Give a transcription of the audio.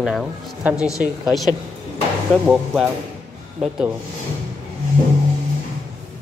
Não, tham sân si khởi sinh, trói buộc vào đối tượng.